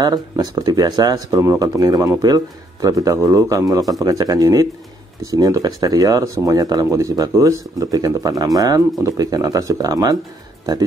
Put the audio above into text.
Nah, seperti biasa, sebelum melakukan pengiriman mobil, terlebih dahulu kami melakukan pengecekan unit. Di sini untuk eksterior semuanya dalam kondisi bagus, untuk bagian depan aman, untuk bagian atas juga aman. Tadi